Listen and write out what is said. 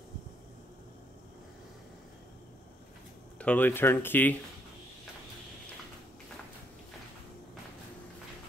Totally turnkey.